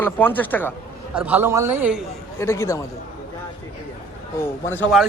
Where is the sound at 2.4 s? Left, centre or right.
Centre.